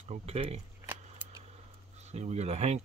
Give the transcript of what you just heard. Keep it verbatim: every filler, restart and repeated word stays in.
Okay. See, we got a Hank.